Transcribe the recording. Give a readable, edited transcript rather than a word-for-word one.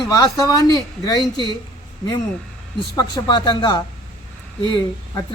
వాస్తవాన్ని గ్రహించి మేము నిష్పక్షపాతంగా ఈ పత్రిక.